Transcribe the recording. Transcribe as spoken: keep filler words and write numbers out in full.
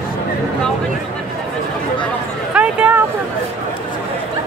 Regarde.